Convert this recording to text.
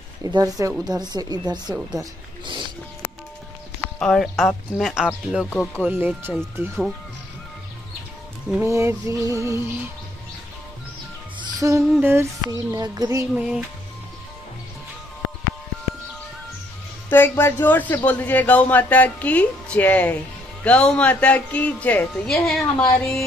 इधर से उधर से इधर से उधर। और अब मैं आप लोगों को ले चलती हूँ मेरी सुंदर सी नगरी में। तो एक बार जोर से बोल दीजिए गौ माता की जय, गौ माता की जय। तो ये है हमारी।